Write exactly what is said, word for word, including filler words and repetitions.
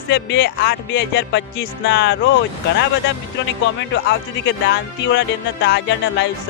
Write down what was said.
છે બે આઠ બે હજાર પચીસ ના રોજ. ઘણા બધા મિત્રોની કોમેન્ટો આવતી હતી કે દાંતીવાડા ડેમના તાજા અને લાઈવ.